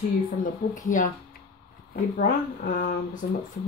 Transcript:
To you from the book here, Libra, because I'm not familiar.